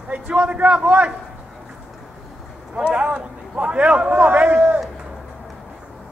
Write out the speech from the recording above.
Hey, two on the ground, boys. Come on, Dylan. Come on, Dale. Come on, baby.